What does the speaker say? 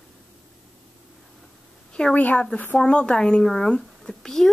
Here we have the formal dining room with a